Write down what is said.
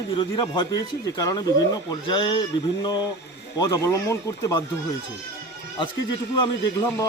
বিরোধীরা ভয় পেয়েছে, যে কারণে বিভিন্ন পর্যায়ে বিভিন্ন পথ অবলম্বন করতে বাধ্য হয়েছে। আজকে যেটুকু আমি দেখলাম বা